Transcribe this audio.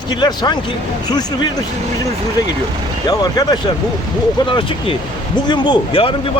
Yetkililer sanki suçlu bizmişiz, bizim üstümüze geliyor. Ya arkadaşlar bu o kadar açık ki. Bugün bu, yarın bir